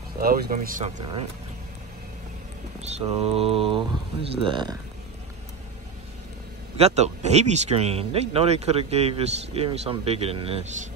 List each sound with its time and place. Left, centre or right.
0.2 s speech: right
2.8 s speech: right
6.8 s speech: right